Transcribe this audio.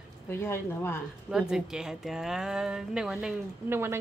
Bây giờ nữa mà. Nó chỉ chế hả tiệt nên mà.